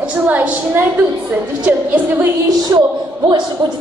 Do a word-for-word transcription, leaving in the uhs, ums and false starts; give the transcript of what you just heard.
Желающие найдутся. Девчонки, если вы еще больше будете.